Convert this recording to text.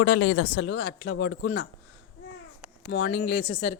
కూడా లేదు అసలు, అట్లా పడుకున్నా. మార్నింగ్ లేచేసరికి.